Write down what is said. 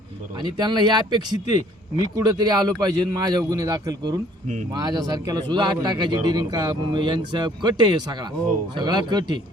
आणि त्यांना हे अपेक्षित आहे, मी कुठंतरी आलो पाहिजे आणि माझ्या गुन्हे दाखल करून माझ्यासारख्याला सुद्धा आत टाकायची डिरिंग का. यांचा कट आहे सगळा, सगळा कट आहे.